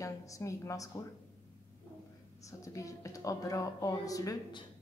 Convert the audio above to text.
Smygmaskor. Så att det blir ett bra avslut.